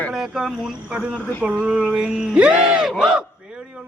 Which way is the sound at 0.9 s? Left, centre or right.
Centre.